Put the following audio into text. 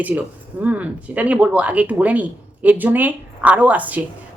গেছিলো। সেটা নিয়ে বলবো, আগে একটু বলে নিই। এর জন্যে আরও আসছে।